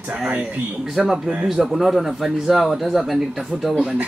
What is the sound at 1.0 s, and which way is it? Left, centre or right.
Speech, centre.